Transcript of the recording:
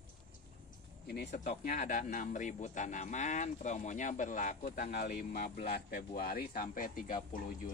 Ini stoknya ada 6.000 tanaman, promonya berlaku tanggal 15 Februari sampai 30 Juni.